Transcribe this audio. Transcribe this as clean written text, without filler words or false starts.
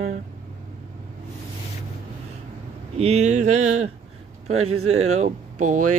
Yeah, Precious said, oh boy.